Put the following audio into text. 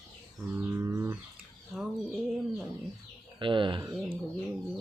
อืม ห้องเอ็มนั่น เออ เอ็มก็อยู่อยู่